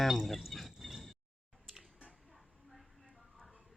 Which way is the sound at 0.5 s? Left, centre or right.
Centre.